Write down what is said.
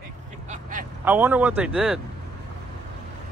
I wonder what they did.